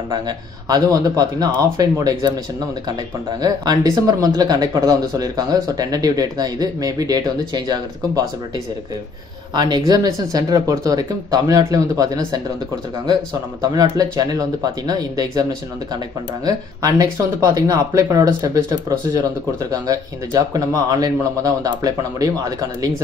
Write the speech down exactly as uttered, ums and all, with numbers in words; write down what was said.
பண்ணுறாங்க. அதுவும் வந்து பார்த்தீங்கன்னா offline mode examination தான் வந்து கண்டக்ட் பண்ணுறாங்க. அண்ட் டிசம்பர் மந்தில் கண்டக்ட் பண்ணுறதா வந்து சொல்லியிருக்காங்க. So tentative date தான் இது. மேபி டேட் வந்து சேஞ்ச் ஆகிறதுக்கும் பாசிபிலிட்டிஸ் இருக்குது. அண்ட் எக்ஸாமினேஷன் சென்டரை பொறுத்த வரைக்கும் தமிழ்நாட்டிலே வந்து பார்த்தீங்கன்னா சென்டர் வந்து கொடுத்துருக்காங்க. ஸோ நம்ம தமிழ்நாட்டில் சென்னையில் வந்து பார்த்தீங்கன்னா இந்த எக்ஸாமினேஷன் வந்து கண்டக்ட் பண்ணுறாங்க. அண்ட் நெக்ஸ்ட் வந்து பார்த்தீங்கன்னா apply பண்ணோட step by step procedure வந்து கொடுத்துருக்காங்க. இந்த ஜாப்க்கு நம்ம ஆன்லைன் மூலமாக தான் வந்து அப்ளை பண்ண முடியும். அதுக்கான லிங்க்ஸ்.